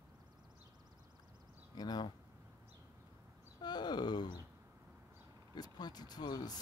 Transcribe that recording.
You know. Oh, it's pointing towards.